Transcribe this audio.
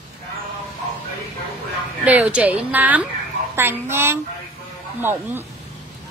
Điều trị nám, tàn nhang, mụn.